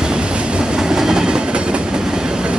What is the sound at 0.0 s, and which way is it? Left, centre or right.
Train, right.